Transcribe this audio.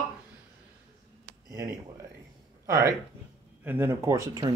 Anyway, all right. And then, of course, it turns